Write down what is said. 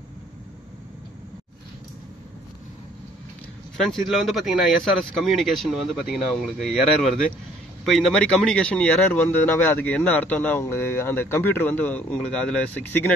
Friends, இதில் வந்து பார்த்தீங்கன்னா எஸ்ஆர்எஸ் கம்யூனிகேஷன் வந்து பார்த்தீங்கன்னா உங்களுக்கு எரர் வருது. இப்போ இந்த மாதிரி கம்யூனிகேஷன் எரர் வந்ததுனாவே அதுக்கு என்ன அர்த்தம்னா, உங்களுக்கு அந்த கம்ப்யூட்டர் வந்து உங்களுக்கு அதில் சிக்னல்.